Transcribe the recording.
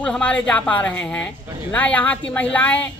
हमारे जा पा रहे हैं, ना यहाँ की महिलाएं।